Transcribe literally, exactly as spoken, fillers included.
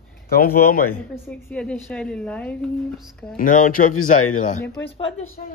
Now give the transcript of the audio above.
Então vamos aí. Eu pensei que você ia deixar ele lá e vir buscar. Não, deixa eu avisar ele lá. Depois pode deixar ele.